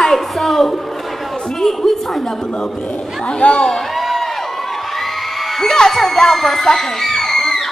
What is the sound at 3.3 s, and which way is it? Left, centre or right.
Speech, left.